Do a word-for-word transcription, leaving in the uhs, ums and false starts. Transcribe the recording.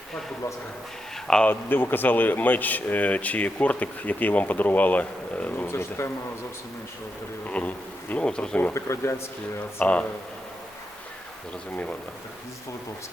Так, будь ласка. А де ви казали меч е, чи кортик, який вам подарувала? е, Ну, це ж тема зовсім іншого періоду. Мгм. Ну, зрозуміло. Кортик радянський, а це А. Зрозуміло, так. Князівство Литовське.